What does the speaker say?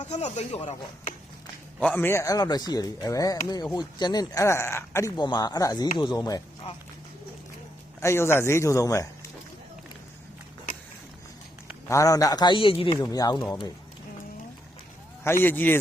ခဏသိန်းကျော်တာပေါ့။ ဩအမေအဲ့လောက်တော့ရှိရလေအဲအမေဟိုကျန်တဲ့အဲ့ဒါအဲ့ဒီပေါ်မှာအဲ့ဒါဈေးချိုဆုံးပဲ။အဲ့ဥစ္စာဈေးချိုဆုံးပဲ။ဒါတော့ဒါအခါကြီးရက်ကြီးတွေဆိုမရဘူးနော်အမေ။ခါကြီးရက်ကြီးတွေ။